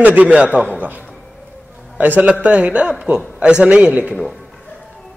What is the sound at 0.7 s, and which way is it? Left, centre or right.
A man's voice, right.